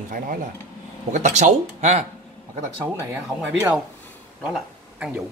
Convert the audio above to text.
Phải nói là một cái tật xấu ha, mà cái tật xấu này không ai biết đâu, đó là ăn vụng.